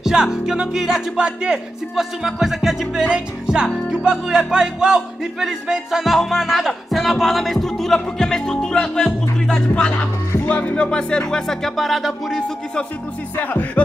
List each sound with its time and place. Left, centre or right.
0.0 s speech: centre
10.4 s speech: left; by 12.4 s centre
13.4 s music: left